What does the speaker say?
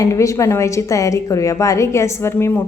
Sandwich बनवायची तयारी करूया. बारीक गॅसवर मी.